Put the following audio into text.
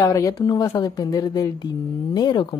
Ya tú no vas a depender del dinero como